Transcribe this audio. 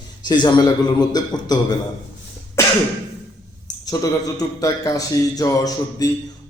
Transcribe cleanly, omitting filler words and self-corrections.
সেই ঝামেলাগুলোর মধ্যে পড়তে হবে না। ছোটোখাটো টুকটাক কাশি, জ্বর, সর্দি।